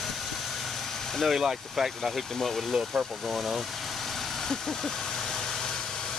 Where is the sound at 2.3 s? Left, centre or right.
Centre.